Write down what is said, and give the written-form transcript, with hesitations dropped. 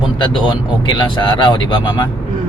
Punta doon, okay lang sa araw, di ba, Mama? Mm.